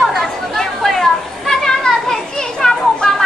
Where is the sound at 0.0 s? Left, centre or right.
Centre.